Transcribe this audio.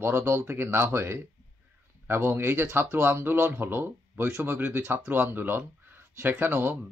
বড় দল থেকে না হয়ে, এবং এই যে ছাত্র আন্দোলন হলো, বৈষম্য বিরোধী ছাত্র আন্দোলন, সেখানেও